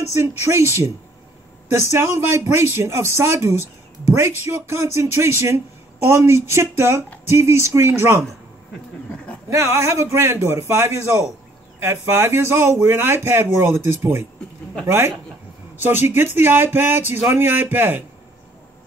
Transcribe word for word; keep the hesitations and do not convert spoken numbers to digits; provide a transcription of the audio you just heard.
Concentration. The sound vibration of sadhus breaks your concentration on the chitta T V screen drama. Now, I have a granddaughter, five years old. At five years old, we're in iPad world at this point, right? So she gets the iPad, she's on the iPad.